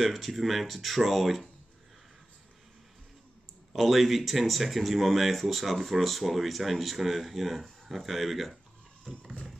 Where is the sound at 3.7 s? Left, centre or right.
Centre.